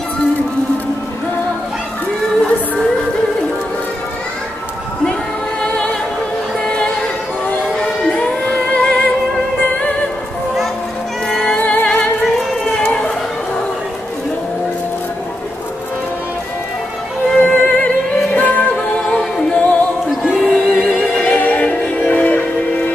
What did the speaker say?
がゆするよ。ねんねこねんねこねんねこよ。ゆりかごの夢に。